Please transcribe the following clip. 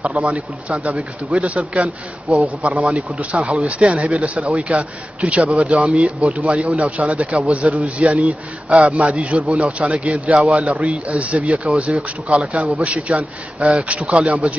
پەرلەمانی کوردستاندا بێ گفتوگۆی لەسەر بکەن و وەکو پەرلەمانی کوردستان هەڵوێستەیان هەبێت لەسەر ئەوەی کە تورکیا بە بەردەوامی بۆردومانی ئەو ناوچانە دەکات و زەرەر و زیانی مادی زۆر بەو ناوچانە گەیەندراوە لە ڕووی زەویەکەوە، زەویە کشتوکاڵەکان و بەشێکیان کشتوکاڵیان بەجێ.